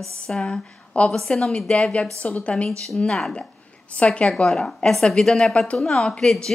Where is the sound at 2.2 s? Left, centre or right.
Left.